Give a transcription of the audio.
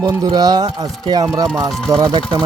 বন্ধুরা, আজকে আমরা মাছ ধরা দেখতাম।